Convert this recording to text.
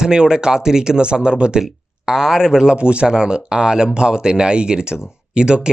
പ്രാർത്ഥനയോടെ കാത്തിരിക്കുന്ന സന്ദർഭത്തിൽ ആരെ വെള്ള പൂശാനാണ് ആ അലംഭാവത്തെ ന്യായീകരിച്ചത്? ഇതൊക്കെ.